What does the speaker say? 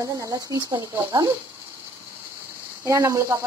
வந்து நல்லா ஸ்வீஸ் பண்ணிக்கோங்க. ஏன்னா நம்மளுக்கு அப்போ